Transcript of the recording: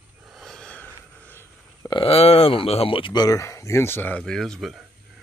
I don't know how much better the inside is, but